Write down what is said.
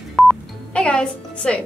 Hey guys, so